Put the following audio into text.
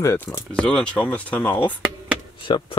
Wir jetzt mal. So, dann schrauben wir das Teil mal auf. Ich habe